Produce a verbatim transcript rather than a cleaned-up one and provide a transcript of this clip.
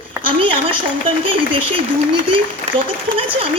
আমি আমার সন্তানকে এই দেশে দুর্নীতি যতক্ষণ আছে আমি।